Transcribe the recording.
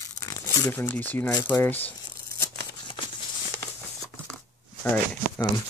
Two different DC United players. Alright.